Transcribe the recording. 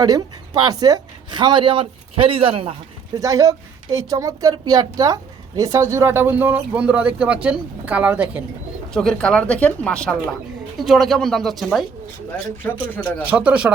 ডিম পারছে, খামারি আমার খেলি জানে না। তো যাই হোক, এই চমৎকার পেয়ারটা রেসার জোড়াটা বন্ধুরা দেখতে পাচ্ছেন, কালার দেখেন, চোখের কালার দেখেন, মাশাল্লাহ। এই জোড়া কেমন দাম যাচ্ছেন ভাই? 1700 টাকা। 1700।